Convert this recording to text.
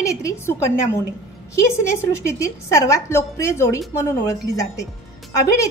अभिनेत्री सुकन्या मोने ही सिनेसृष्टीतील सर्वात लोकप्रिय जोडी म्हणून ओळखली जाते. अभिनेत्री.